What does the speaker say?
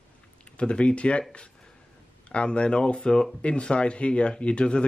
for the VTX, and then also inside here your